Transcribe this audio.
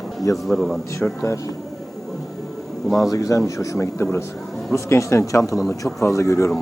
Yazılar olan tişörtler. Bu mağaza güzelmiş, hoşuma gitti burası. Rus gençlerin çantalarını çok fazla görüyorum.